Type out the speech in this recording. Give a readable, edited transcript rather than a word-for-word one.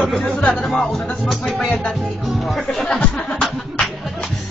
Sinusulatan ng mga una, tapos pag may bayad na i-cross.